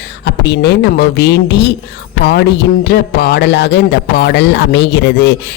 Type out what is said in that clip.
அப்படின்னு நம்ம வேண்டி பாடுகின்ற பாடலாக இந்த பாடல் அமைகிறது.